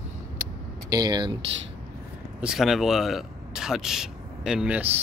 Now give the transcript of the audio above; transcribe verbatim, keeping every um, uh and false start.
And it's kind of a touch and miss.